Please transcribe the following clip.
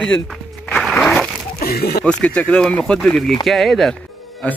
जल्दी। उसके चक्कर में मैं खुद भी गिर गई। क्या है इधर?